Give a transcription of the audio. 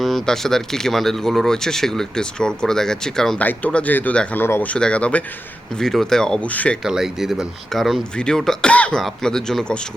তার সাথে আর কী কী বান্ডেলগুলো রয়েছে সেগুলো একটু স্ক্রল করে দেখাচ্ছি, কারণ দায়িত্বটা যেহেতু দেখানোর অবশ্যই দেখাতে হবে। ভিডিওতে অবশ্যই একটা লাইক দিয়ে দেবেন, কারণ ভিডিওটা আপনাদের জন্য কষ্ট।